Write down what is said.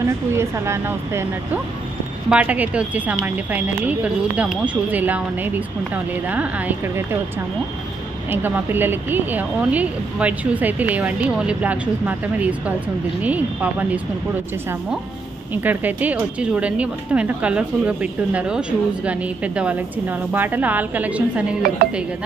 2 years అలా అన్నా వస్తాయి అన్నట్టు. బాటాకైతే వచ్చేసామండి ఫైనల్లీ. ఇక్కడ చూద్దాము షూస్ ఎలా ఉన్నాయి, తీసుకుంటాం లేదా. ఇక్కడికైతే వచ్చాము. ఇంకా మా పిల్లలకి only white shoes అయితే లేవండి, only black shoes మాత్రమే తీసుకోవాల్సి ఉంటుంది. ఇంకా పాపని తీసుకుని కూడా వచ్చేసాము. ఇక్కడికైతే వచ్చి చూడండి మొత్తం ఎంత కలర్ఫుల్గా పెట్టున్నారో షూస్ కానీ పెద్దవాళ్ళకి చిన్న వాళ్ళకి బాటలో ఆల్ కలెక్షన్స్ అనేవి దొరుకుతాయి కదా.